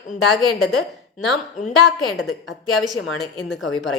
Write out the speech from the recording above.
ഉണ്ടാകേണ്ടത്, നാം ഉണ്ടാക്കേണ്ടത് അത്യാവശ്യമാണ് എന്ന് കവി പറയുന്നു.